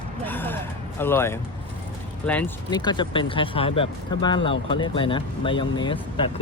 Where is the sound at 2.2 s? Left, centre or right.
Centre.